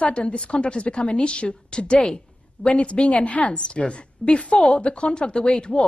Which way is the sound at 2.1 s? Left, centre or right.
Left.